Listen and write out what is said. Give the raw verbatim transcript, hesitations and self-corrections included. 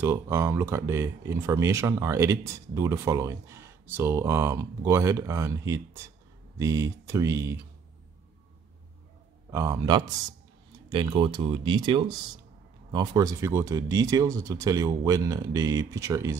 To um, look at the information or edit, do the following. So um, go ahead and hit the three um, dots, then go to details. Now, of course, if you go to details, it will tell you when the picture is.